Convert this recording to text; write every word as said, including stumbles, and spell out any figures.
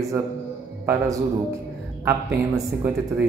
Para Zurich, apenas cinquenta e três.